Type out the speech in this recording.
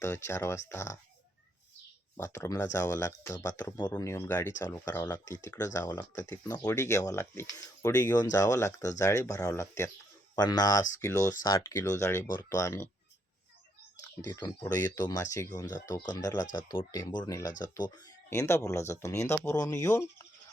4 वाजता बाथरूमला जावं लागतं. बाथरूमवरून येऊन गाडी चालू करावं लागते, तिकडं जावं लागतं, तिथनं होडी घ्यावं लागते, होडी घेऊन जावं लागतं, जाळे भरावं लागतात. 50 किलो 60 किलो जाळे भरतो आम्ही. तिथून पुढं येतो, मासे घेऊन जातो, कंदरला जातो, टेंभुर्णीला जातो, इंदापूरला जातो. इंदापूरवरून येऊन.